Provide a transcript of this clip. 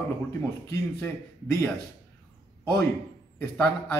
En los últimos 15 días. Hoy están a